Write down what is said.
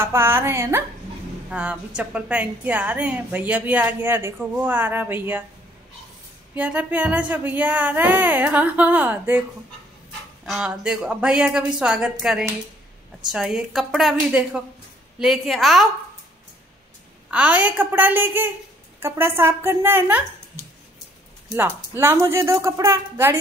पापा आ रहे हैं ना, हाँ अभी चप्पल पहन के आ रहे हैं। भैया भी आ गया, देखो वो आ रहा भैया, प्यारा प्यारा सा भैया आ रहा है। हाँ हाँ देखो, हाँ देखो, अब भैया का भी स्वागत करेंगे। अच्छा ये कपड़ा भी देखो लेके आओ, आओ ये कपड़ा लेके, कपड़ा साफ करना है ना, ला ला मुझे दो कपड़ा, गाड़ी।